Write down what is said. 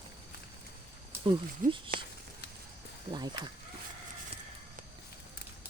อุ้ย หลายคัก